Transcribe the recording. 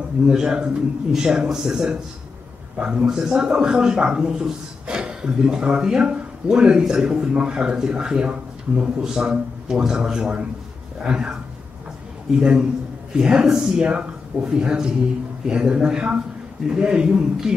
إنشاء مؤسسات، بعض المؤسسات، أو إخراج بعض النصوص الديمقراطية، والذي تعرف في المرحلة الأخيرة نكوصا وتراجعا عنها. إذا في هذا السياق وفي هذا المنحى لا يمكن.